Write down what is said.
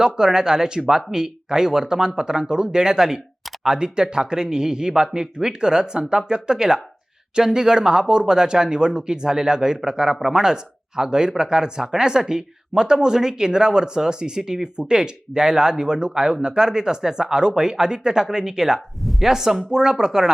करण्यात आल्याची बातमी काही वर्तमानपत्रांकडून देण्यात आली. आदित्य ठाकरेंनीही ही बातमी ट्विट करत संताप व्यक्त केला. चंदीगड महापौर पदाच्या निवडणुकीत झालेल्या गैरप्रकाराप्रमाणेच हा गैरप्रकार झाकण्यासाठी मतमोजणी केंद्रावरचं CCTV footage द्यायला निवडणूक आयोग नकार देत असल्याचा आरोपही आदित्य ठाकरेंनी केला. या संपूर्ण प्रकरणात.